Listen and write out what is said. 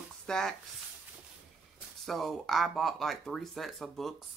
Stacks. So I bought like 3 sets of books.